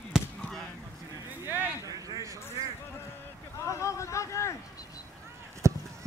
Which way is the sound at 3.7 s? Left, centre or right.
Left.